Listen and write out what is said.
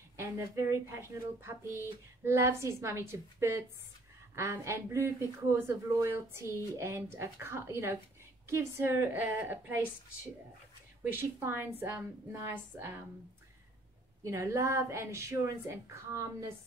And a very passionate little puppy, loves his mummy to bits, and blue because of loyalty and, you know, gives her a place where she finds nice, you know, love and assurance and calmness.